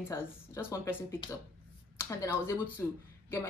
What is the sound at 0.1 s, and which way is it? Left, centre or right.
Speech, centre.